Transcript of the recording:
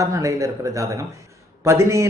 நிலையில இருக்கிற ஜாதகம். 17.